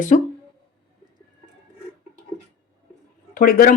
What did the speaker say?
થોડી ગરમ.